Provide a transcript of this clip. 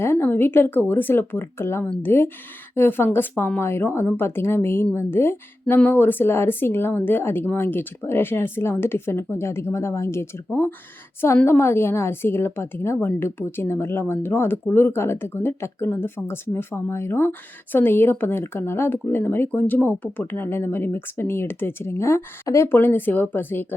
நம்ம வீட்டில் இருக்க ஒரு சில பொருட்கள்லாம் வந்து ஃபங்கஸ் ஃபார்ம் ஆயிரும். அதுவும் பார்த்திங்கன்னா மெயின் வந்து நம்ம ஒரு சில அரிசிங்கள்லாம் வந்து அதிகமாக வாங்கி வச்சுருப்போம். ரேஷன் அரிசிலாம் வந்து டிஃபனுக்கு கொஞ்சம் அதிகமாக தான் வாங்கி வச்சுருப்போம். ஸோ அந்த மாதிரியான அரிசிகளில் பார்த்திங்கன்னா வண்டு பூச்சி இந்த மாதிரிலாம் வந்துடும். அது குளிர் காலத்துக்கு வந்து டக்குன்னு வந்து ஃபங்கஸுமே ஃபார்ம் ஆயிரும். ஸோ அந்த ஈரப்பதம் இருக்கிறனால அதுக்குள்ளே இந்த மாதிரி கொஞ்சமாக உப்பு போட்டு நல்லா இந்த மாதிரி மிக்ஸ் பண்ணி எடுத்து வச்சுருங்க. அதே போல் இந்த சிவப்பு அரிசி,